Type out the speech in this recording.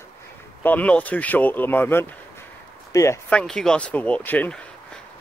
But I'm not too sure at the moment. But yeah, thank you guys for watching.